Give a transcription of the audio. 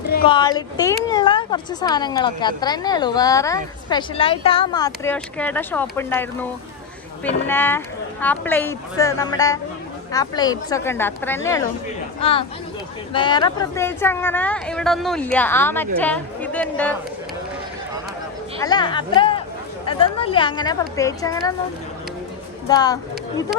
Quality ഉള്ള കുറച്ച് സാധനങ്ങളൊക്കെ അത്ര തന്നെ ഉള്ളൂ. വേറെ സ്പെഷ്യലായിട്ട് ആ മാത്രിയോഷ്കയുടെ ഷോപ്പ് ഉണ്ടായിരുന്നു. പിന്നെ ആ പ്ലേറ്റ്സ്, നമ്മുടെ ആ പ്ലേറ്റ്സ് ഒക്കെ ഉണ്ട്, അത്ര തന്നെ ഉള്ളൂ. ആ വേറെ പ്രത്യേകിച്ച് അങ്ങനെ ഇവിടെ ഒന്നും ഇല്ല. ആ മറ്റേ ഇതുണ്ട്, അല്ല അത്ര ഇതൊന്നുമില്ല അങ്ങനെ പ്രത്യേകിച്ച് അങ്ങനെ ഒന്നും. ഇതാ ഇത്.